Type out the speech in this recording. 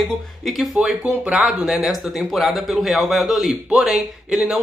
E que foi comprado, né, nesta temporada pelo Real Valladolid. Porém, ele não